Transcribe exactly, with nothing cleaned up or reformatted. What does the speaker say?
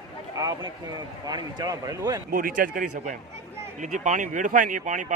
આ આપણે પાણી નીચાણમાં ભરેલું હોય ને, બહુ રિચાર્જ કરી શકો એમ. એટલે જે પાણી વેડફાય ને એ પાણી.